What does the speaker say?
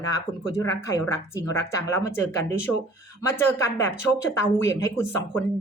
นะคุณคนที่รักใครรักจริงรักจังแล้วมาเจอกันด้วยโชค มาเจอกันแบบโชคชะตาเหวี่ยงให้คุณสองคน